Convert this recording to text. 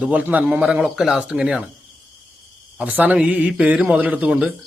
ഇതുപോലത്തെ നന്മമരങ്ങളൊക്കെ ലാസ്റ്റ് ഇങ്ങനെയാണ്. അവസാനം ഈ പേര് മുതലെടുത്തുകൊണ്ട്.